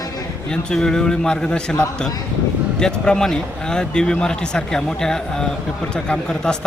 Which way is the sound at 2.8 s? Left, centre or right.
Centre.